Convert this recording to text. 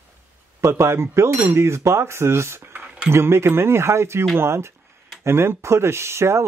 But by building these boxes, you can make them any height you want and then put a shallow